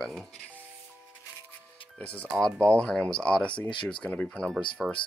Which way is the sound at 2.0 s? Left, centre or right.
Left.